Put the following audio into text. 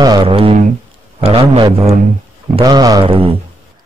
رمد، ضاري.